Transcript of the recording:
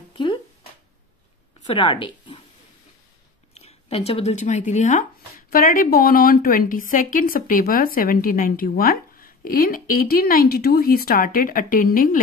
Michael Faraday, त्यांच्याबद्दलची माहिती लिहा. Faraday born on 22nd September 1791. In 1892 he started attending.